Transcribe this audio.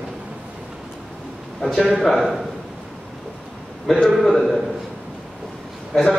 अच्छे मित्र आ जाते, मित्र भी बदल जाते। ऐसा।